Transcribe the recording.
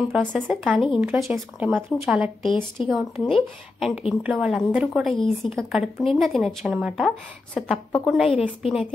Process, కానీ ఇంట్లో చేసుకుంటే మాత్రం చాలా టేస్టీగా ఉంటుంది. అండ్ ఇంట్లో వాళ్ళందరూ కూడా ఈజీగా కడుపు నిండా తినచ్చు అనమాట. సో తప్పకుండా ఈ రెసిపీని అయితే